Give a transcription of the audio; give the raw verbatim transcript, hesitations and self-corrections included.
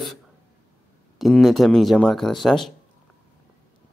Dinletemeyeceğim arkadaşlar.